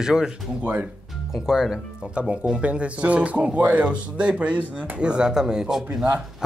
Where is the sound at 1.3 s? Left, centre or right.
Centre.